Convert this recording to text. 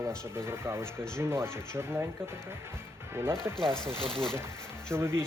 Наша безрукавочка жіноча, чорненька така. Вона теплесенька буде. Чоловіча.